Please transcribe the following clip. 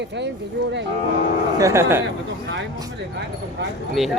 ใช้สิอยู่ได้อยู่ นี่